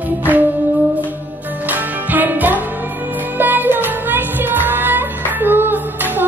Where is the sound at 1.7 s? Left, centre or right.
Right.